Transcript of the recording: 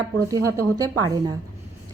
প্রতিহত হতে পারে না।